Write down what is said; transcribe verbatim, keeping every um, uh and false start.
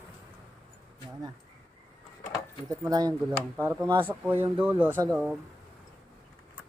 Yan na. Ikot mo lang yung gulong para pumasok po yung dulo sa loob.